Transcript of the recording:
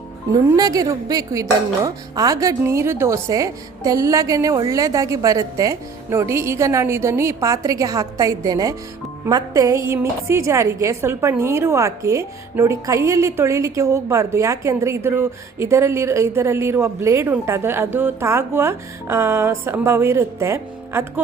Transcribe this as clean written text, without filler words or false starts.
ನುಣ್ಣಗೆ ರುಬ್ಬಬೇಕು ಇದನ್ನು, ಆಗ ನೀರು ದೋಸೆ ತೆಳ್ಳಗೆನೆ ಒಳ್ಳೆಯದಾಗಿ ಬರುತ್ತೆ. ನೋಡಿ, ಈಗ ನಾನು ಇದನ್ನು ಈ ಪಾತ್ರೆಗೆ ಹಾಕ್ತಾ ಇದ್ದೇನೆ. ಮತ್ತು ಈ ಮಿಕ್ಸಿ ಜಾರಿಗೆ ಸ್ವಲ್ಪ ನೀರು ಹಾಕಿ ನೋಡಿ, ಕೈಯಲ್ಲಿ ತೊಳಿಲಿಕ್ಕೆ ಹೋಗಬಾರ್ದು, ಯಾಕೆಂದರೆ ಇದರಲ್ಲಿರುವ ಬ್ಲೇಡ್ ಉಂಟು, ಅದು ತಾಗುವ ಸಂಭವ ಇರುತ್ತೆ. ಅದಕ್ಕೋಸ್ಕರ.